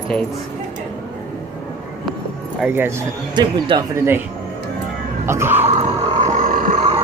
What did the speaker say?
Arcades. Alright guys, I think we're done for the day. Okay.